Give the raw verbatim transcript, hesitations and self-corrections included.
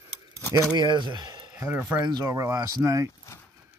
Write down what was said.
Yeah, we had, had our friends over last night.